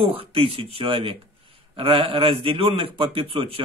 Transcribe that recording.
Тысяч человек, разделенных по 500 человек.